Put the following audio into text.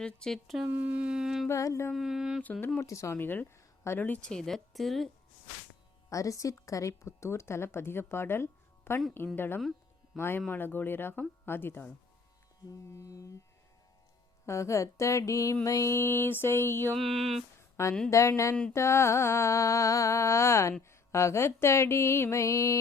திருச்சிற்றம்பலம். சுந்தரமூர்த்தி சுவாமிகள் அருளி செய்த திரு அரிசிற்கரைப்புத்தூர் தல பதிகப்பாடல். பண் இந்தளம், மாயமாள கோளி ராகம், ஆதிதாளம். அகத்தடிமை செய்யும் அந்தணன்தான், அகத்தடிமை.